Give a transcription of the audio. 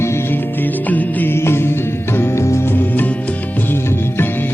గీతి స్తుతింతు.